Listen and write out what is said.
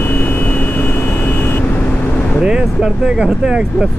Race करते करते express.